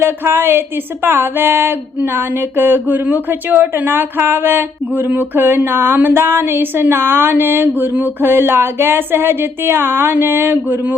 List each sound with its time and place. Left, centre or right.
0.0 s speech: right